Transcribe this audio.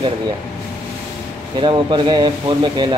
कर दिया। फिर हम ऊपर गए F4 में कहला।